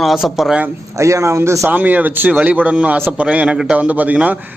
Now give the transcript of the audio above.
ஆசைப்பட்றேன். ஐயா, நான் வந்து சாமியை வச்சு வழிபடணும்னு ஆசைப்பட்றேன். எனக்கிட்ட வந்து பார்த்திங்கன்னா